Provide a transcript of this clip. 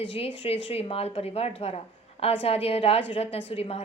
જી શ્રી શ્રી માલ પરિવાર દ્વારા આચાર્ય રાજરત્નસુરી.